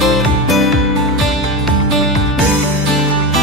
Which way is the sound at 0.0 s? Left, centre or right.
Centre.